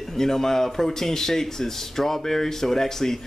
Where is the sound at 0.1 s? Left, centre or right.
Centre.